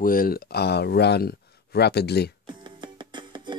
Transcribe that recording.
will run rapidly.